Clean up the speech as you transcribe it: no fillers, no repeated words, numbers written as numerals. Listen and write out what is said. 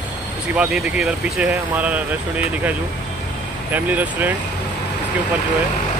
उसके बाद ये देखिए इधर पीछे है हमारा रेस्टोरेंट, ये लिखा है जो फैमिली रेस्टोरेंट, इसके ऊपर जो है।